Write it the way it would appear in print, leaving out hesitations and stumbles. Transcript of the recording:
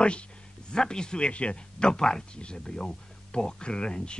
Zapisuje się do partii, żeby ją pokręcić.